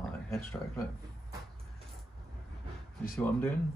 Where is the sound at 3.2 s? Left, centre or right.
Centre.